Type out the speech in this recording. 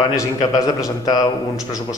És incapaç de presentar uns pressupostos.